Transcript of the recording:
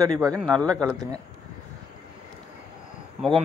அடி பார்த்தீங்கன்னா நல்ல கழுத்துங்க. முகம்.